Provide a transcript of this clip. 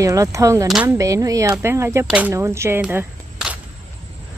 Giờ là thôn gần hám bể nó giờ bé ngay cho bé nổ trên đó.